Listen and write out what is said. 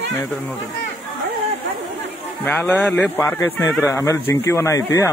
ಸ್ನೇಹಿತರೆ ನೋಡ್ರಿ, ಮ್ಯಾಲ ಅಲ್ಲಿ ಪಾರ್ಕ್ ಐತಿ ಸ್ನೇಹಿತರೆ. ಆಮೇಲೆ ಜಿಂಕಿ ವನ ಐತಿ.